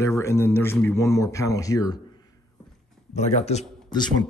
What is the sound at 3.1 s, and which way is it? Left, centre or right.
Speech, left.